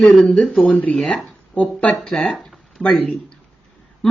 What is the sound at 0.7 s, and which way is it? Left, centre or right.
Speech, left.